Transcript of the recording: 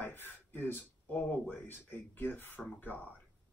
Life is always a gift from God.